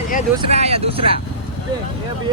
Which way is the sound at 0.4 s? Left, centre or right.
Right.